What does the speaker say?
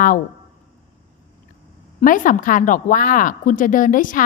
ไม่สำคัญหรอกว่าคุณจะเดินได้ช้า